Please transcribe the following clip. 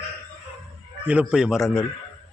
இலுப்பை மரங்கள்.